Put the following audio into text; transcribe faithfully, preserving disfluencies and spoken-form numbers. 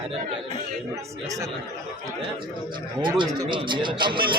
ಯಾರ್ಯಾರು guarantee payments ಎಲ್ಲ ನನಗೆ ಗೊತ್ತಿದೆ, ನೋಡು. ಇಲ್ಲಿ.